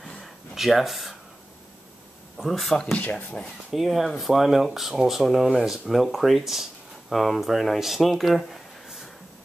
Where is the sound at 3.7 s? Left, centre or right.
Centre.